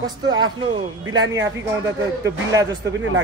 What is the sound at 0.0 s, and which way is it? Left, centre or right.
A man's voice, centre.